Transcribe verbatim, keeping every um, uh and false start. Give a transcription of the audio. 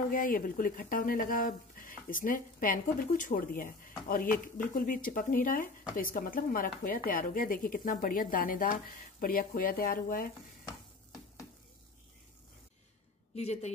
हो गया, ये बिल्कुल इकट्ठा होने लगा, इसने पैन को बिल्कुल छोड़ दिया है और ये बिल्कुल भी चिपक नहीं रहा है। तो इसका मतलब हमारा खोया तैयार हो गया। देखिए कितना बढ़िया दानेदार बढ़िया खोया तैयार हुआ है। लीजिए।